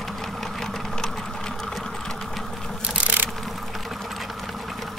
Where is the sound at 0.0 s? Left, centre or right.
Centre.